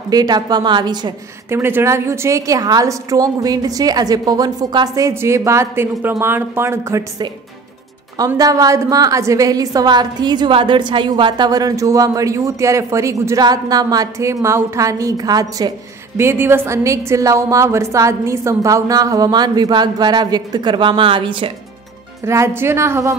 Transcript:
Update આપવામાં આવી છે. તેમણે જણાવ્યું છે કે હાલ સ્ટ્રોંગ વિન્ડ છે. આજે પવન ફૂંકાશે, જે બાદ તેનું પ્રમાણ પણ ઘટશે. અમદાવાદમાં આજે વહેલી સવારથી જ વાદળછાયું વાતાવરણ જોવા મળ્યું, ત્યારે ફરી ગુજરાતના માથે માવઠાની ઘાત છે. 2 દિવસ અનેક જિલ્લાઓમાં વરસાદની સંભાવના હવામાન વિભાગ દ્વારા વ્યક્ત કરવામાં આવી છે. રાજ્યના હવામાન